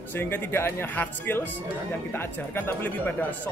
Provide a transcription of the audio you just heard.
Sehingga tidak hanya hard skills yang kita ajarkan, tapi lebih pada soft.